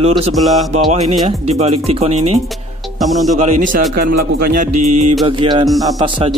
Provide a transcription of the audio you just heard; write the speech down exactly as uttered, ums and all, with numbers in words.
Sebelah bawah ini ya, di balik tikon ini. Namun untuk kali ini saya akan melakukannya di bagian atas saja.